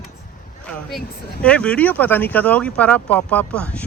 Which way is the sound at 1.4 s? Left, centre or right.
Centre.